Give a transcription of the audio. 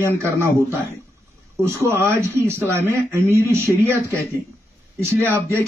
करना होता है। उसको आज की इस्लाम में अमीरी शरीयत कहते हैं। इसलिए आप देख।